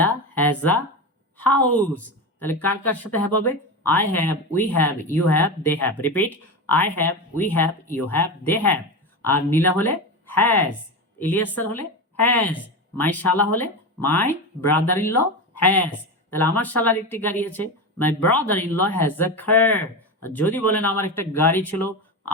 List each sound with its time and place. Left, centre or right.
0.0 s a sound: centre
1.9 s speech: left
2.4 s speech: centre
21.6 s speech: left